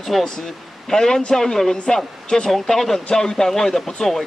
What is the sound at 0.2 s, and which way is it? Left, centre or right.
A man's voice, centre.